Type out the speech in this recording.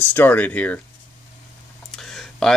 Started here. I